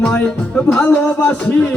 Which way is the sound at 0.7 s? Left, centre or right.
Left.